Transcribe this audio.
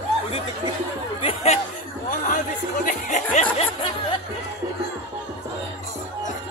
Udah, udah. Wah, habis.